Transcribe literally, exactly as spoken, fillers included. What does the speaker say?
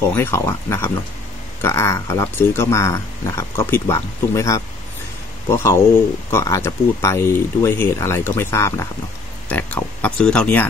ของให้เขาอะนะครับเนาะ ก็อ่าเขารับซื้อก็มานะครับ ก็ผิดหวังถูกไหมครับ เพราะเขาก็อาจจะพูดไปด้วยเหตุอะไรก็ไม่ทราบนะครับเนาะแต่เขารับซื้อเท่านี้